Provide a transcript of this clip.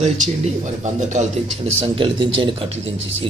దయచేయండి. వారి బంధకాలు తెంచండి, సంఖ్యలు తెంచండి, కట్లు తెంచేసి.